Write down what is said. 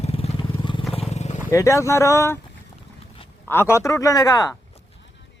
ఎటు వెళ్తున్నారు? ఆ కొత్త రూట్లోనేగా.